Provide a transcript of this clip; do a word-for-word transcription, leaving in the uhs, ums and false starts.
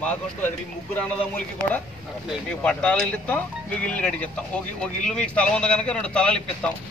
మాకంటూ అది ముగ్గురు అన్నదమ్ములకి కూడా మీకు పట్టాలు ఇల్లు ఇస్తాం, మీకు ఇల్లు కట్టిస్తాం. ఒక ఒక ఇల్లు మీకు స్థలం ఉంది కనుక రెండు స్థలాలు ఇప్పిస్తాం.